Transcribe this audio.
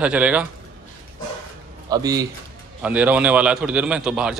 चलेगा। अभी अंधेरा होने वाला है थोड़ी देर में, तो बाहर।